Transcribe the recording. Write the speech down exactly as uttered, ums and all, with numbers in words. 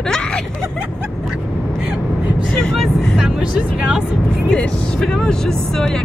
Je sais pas si ça m'a juste vraiment surprise. C'est vraiment juste ça. Il y a